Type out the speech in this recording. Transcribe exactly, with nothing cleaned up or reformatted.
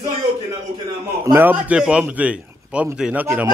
Mais homme te, pomme te, pomme te, nakenda.